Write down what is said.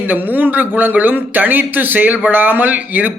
இந்த மூன்று குணங்களும் தனித்து செயல்படாமல்.